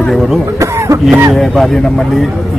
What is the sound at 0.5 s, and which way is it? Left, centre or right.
Cough, right.